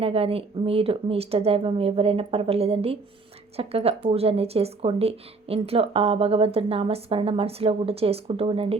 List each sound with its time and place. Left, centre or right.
0.0 s speech: right